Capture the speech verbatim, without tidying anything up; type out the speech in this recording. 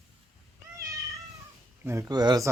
നിനക്ക് വേറെ.